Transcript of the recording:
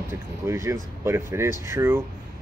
To conclusions, but if it is true,